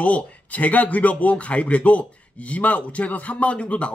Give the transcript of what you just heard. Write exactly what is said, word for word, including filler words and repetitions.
재가급여보험 가입을 해도 이만 오천에서 삼만 원 정도 나옵니다.